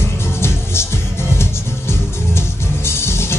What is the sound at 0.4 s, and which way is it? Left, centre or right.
Music, left.